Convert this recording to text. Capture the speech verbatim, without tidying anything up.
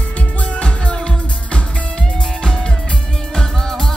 Think we're alone now. The beating of our hearts.